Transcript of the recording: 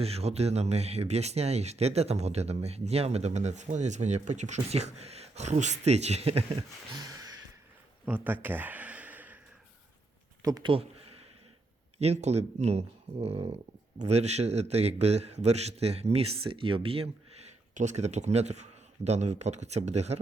Годинами об'ясняєш, де там годинами, днями до мене дзвонять, дзвонять, потім щось їх хрустить. Отаке. Тобто інколи, ну, вирішити, якби вирішити місце і об'єм, плоский теплоакумулятор в даному випадку це буде гараж.